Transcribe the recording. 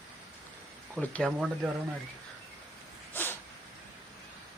കുളിക്കാൻ പോകേണ്ട ജ്വരമായിരിക്കും.